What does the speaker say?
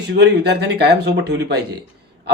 शिदोरी विद्यार्थ्यांनी कायम सोबत ठेवली पाहिजे.